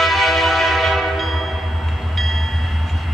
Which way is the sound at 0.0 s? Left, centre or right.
Centre.